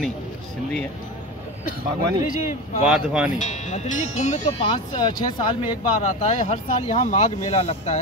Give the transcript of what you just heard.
सिंधी है। बागवानी जी, वाधवानी। मंत्री जी, कुंभ तो 5-6 साल में एक बार आता है, हर साल यहाँ माघ मेला लगता है।